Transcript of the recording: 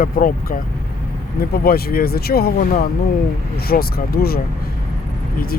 Пробка. Не побачив я, із-за чого вона, ну, жорстка дуже. І